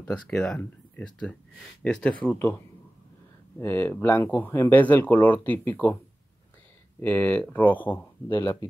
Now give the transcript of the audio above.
Que dan este fruto blanco en vez del color típico rojo de la.